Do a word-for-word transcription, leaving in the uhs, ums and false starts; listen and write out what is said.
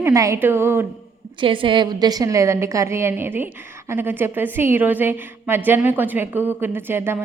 Night చేసే ఉద్దేశం లేదండి కర్రీ అనేది. అందుకని చెప్పేసి ఈరోజే మధ్యాహ్నమే కొంచెం ఎక్కువ కింద చేద్దామని.